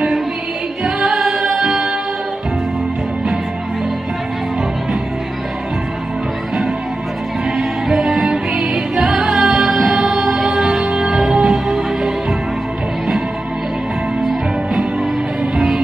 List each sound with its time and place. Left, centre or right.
0.8 s music: centre
7.5 s music: centre
15.5 s music: centre